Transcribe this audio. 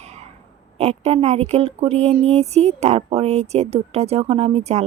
একটা নারকেল কুড়িয়ে নিয়েছি। তারপরে এই যে দুধটা যখন আমি জাল